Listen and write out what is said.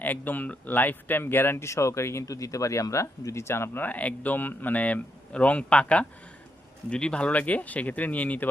একদম life time guarantee সহকারে কিন্তু দিতে পারি আমরা, যদি চান আপনারা। একদম মানে রং পাকা, যদি ভালো লাগে সেক্ষেত্রে নিয়ে নিতে।